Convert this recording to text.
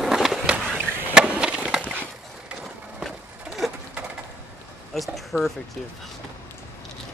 That was perfect, too.